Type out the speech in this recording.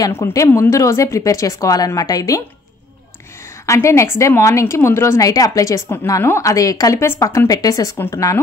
అనుకుంటే ముందు రోజే ప్రిపేర్ చేసుకోవాలన్నమాట. ఇది అంటే నెక్స్ట్ డే మార్నింగ్కి ముందు రోజు నైటే అప్లై చేసుకుంటున్నాను. అది కలిపేసి పక్కన పెట్టేసేసుకుంటున్నాను.